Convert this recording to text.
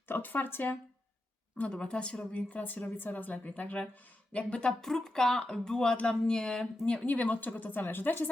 To otwarcie, no dobra, teraz się robi coraz lepiej, także jakby ta próbka była dla mnie, nie wiem, od czego to zależy. Dajcie.